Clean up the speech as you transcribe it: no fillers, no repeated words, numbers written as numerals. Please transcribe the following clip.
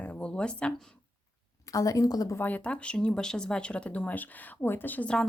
Волосся. Але інколи буває так, що ніби ще з вечора ти думаєш, ой, та ще зранку.